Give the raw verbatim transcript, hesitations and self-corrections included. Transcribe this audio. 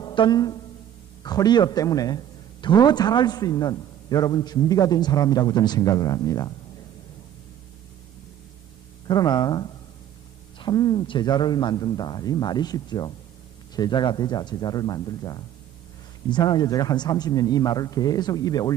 어떤 커리어 때문에 더 잘할 수 있는 여러분 준비가 된 사람이라고 저는 생각을 합니다. 그러나 참 제자를 만든다. 이 말이 쉽죠. 제자가 되자, 제자를 만들자. 이상하게 제가 한 삼십 년 이 말을 계속 입에 올려.